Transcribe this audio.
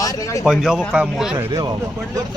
पंजाब काय मोठं आहे रे बाबा.